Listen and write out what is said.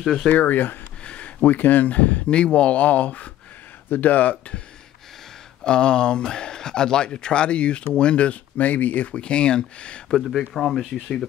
This area, we can knee wall off the duct. I'd like to try to use the windows maybe if we can, but the big problem is you see the